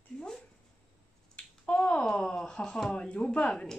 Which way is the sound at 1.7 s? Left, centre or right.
Centre.